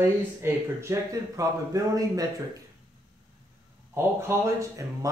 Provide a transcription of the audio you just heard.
A projected probability metric. All college and